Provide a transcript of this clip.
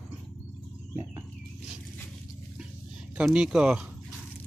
เนี่ย คราวนี้ก็